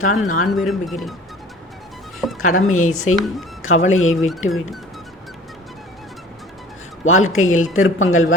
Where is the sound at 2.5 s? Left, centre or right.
Left.